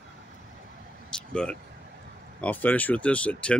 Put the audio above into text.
But I'll finish with this at 10